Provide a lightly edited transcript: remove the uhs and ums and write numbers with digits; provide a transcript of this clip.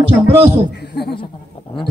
Chambroso.